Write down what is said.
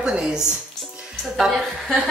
Japonaise. C'est-à-dire?